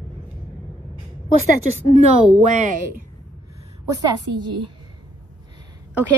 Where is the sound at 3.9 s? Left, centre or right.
Centre.